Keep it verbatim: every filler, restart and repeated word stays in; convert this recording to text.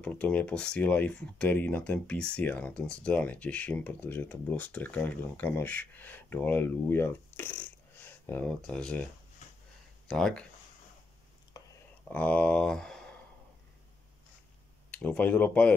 Proto mě posílají v úterý na ten P C R, na ten se teda netěším, protože to bylo strka až do kam až do aleluja. Jo, takže tak. A doufám, že to dopadne.